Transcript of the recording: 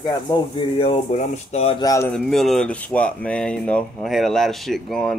Got more video, but I'ma start y'all in the middle of the swap, man. You know, I had a lot of shit going